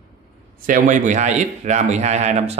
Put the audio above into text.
Xiaomi 12X RAM 12 256.